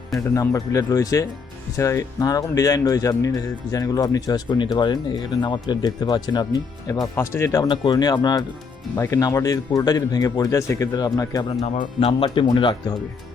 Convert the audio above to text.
একটা number plate রয়েছে। এছাড়া নানা রকম ডিজাইন রয়েছে, আপনি ডিজাইনগুলো আপনি চয়েস করে নিতে পারেন। এটা নাম্বার প্লেট দেখতে পাচ্ছেন আপনি। এবার ফার্স্টে যেটা আপনার করণীয়, আপনার বাইকের নাম্বারটা যদি পুরোটা যদি ভেঙে পড়ে যায়, সেক্ষেত্রে আপনাকে আপনার নাম্বারটি মনে রাখতে হবে।